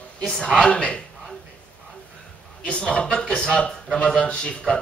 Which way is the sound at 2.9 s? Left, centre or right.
Centre.